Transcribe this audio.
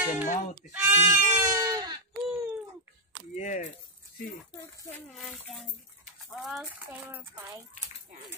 The mouth is big. Yes. See. Put your hand down, or else they will bite them.